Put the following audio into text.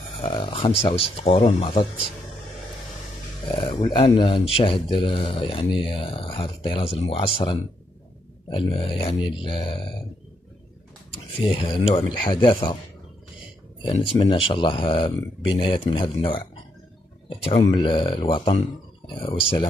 5 أو 6 قرون مضت، والآن نشاهد يعني هذا الطراز المعصرا، يعني فيه نوع من الحداثة. نتمنى إن شاء الله بنايات من هذا النوع تعم الوطن. والسلام.